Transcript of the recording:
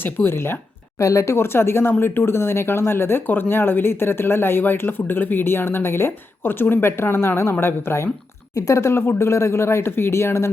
വിശപ്പ് വരില്ല. പെല്ലറ്റ് കുറച്ചധികം നമ്മൾ ഇട്ട് കൊടുക്കുന്നതിനേക്കാളും നല്ലത് കുറഞ്ഞ അളവിൽ ഇത്തരത്തിലുള്ള ലൈവായിട്ടുള്ള ഫുഡുകൾ ഫീഡ് ചെയ്യുകയാണെന്നുണ്ടെങ്കിൽ കുറച്ചുകൂടി ബെറ്റർ ആണെന്നാണ് നമ്മുടെ അഭിപ്രായം. ഇത്തരത്തിലുള്ള ഫുഡുകൾ റെഗുലറായിട്ട് ഫീഡ് ചെയ്യുകയാണെന്നുണ്ടെങ്കിൽ.